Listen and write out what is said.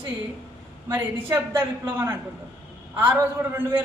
మరి నిశ్శబ్ద విప్లవం అని అంటుంటారు. ఆ రోజు కూడా 2000.